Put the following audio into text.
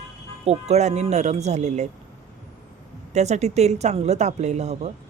पोकळ आणि नरम झालेले आहेत. त्यासाठी तेल चांगलं तापलेलं हवं.